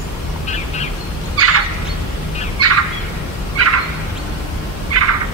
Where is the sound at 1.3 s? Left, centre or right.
Right.